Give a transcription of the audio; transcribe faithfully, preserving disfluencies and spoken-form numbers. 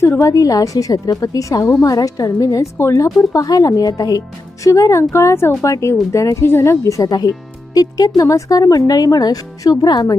सुरुवातीला श्री छत्रपती शाहू महाराज टर्मिनस कोल्हापूर पाहायला मिळत आहे. शिवाय रंकाळा चौपाटी उद्यानाची झलक दिसत आहे. तितक्यात नमस्कार मंडळी म्हणत शुभ्रा.